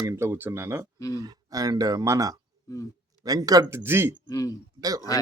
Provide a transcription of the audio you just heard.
ఇంట్లో కూర్చున్నాను. అండ్ మన వెంకట్ జీ అంటే.